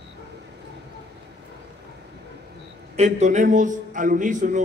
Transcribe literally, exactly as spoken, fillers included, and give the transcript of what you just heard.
Entonemos al unísono.